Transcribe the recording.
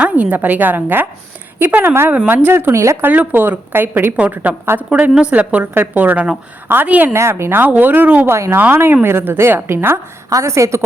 இந்த பரிகாரங்க. இப்போ நம்ம மஞ்சள் துணியில் கல்லுப்பு ஒரு கைப்பிடி போட்டுட்டோம். அது கூட இன்னும் சில பொருட்கள் போடணும். அது என்ன அப்படின்னா, 1 ரூபாய் நாணயம் இருந்தது அப்படின்னா அதை சேர்த்து.